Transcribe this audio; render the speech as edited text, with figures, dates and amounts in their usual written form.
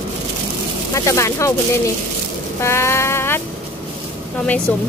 มาแต่บ้านเฮาพุ่นเด้นี่ ป๊าด หน่อไม้ส้ม